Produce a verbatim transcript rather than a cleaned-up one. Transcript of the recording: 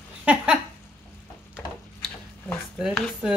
Let's stir this up.